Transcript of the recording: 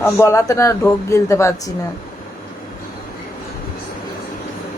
গলাতে না ঢোক গিলতে পারছি না।